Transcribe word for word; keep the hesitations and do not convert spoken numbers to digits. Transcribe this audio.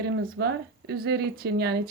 Var. Üzeri için yani.